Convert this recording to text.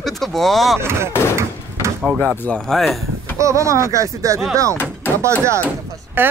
Muito bom. Olha o Gabs lá, vai. Ô, vamos arrancar esse teto então? Rapaziada.